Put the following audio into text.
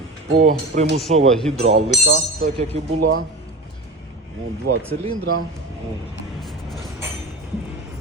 Примусова гідравлика, так як і була. От, два циліндра. От.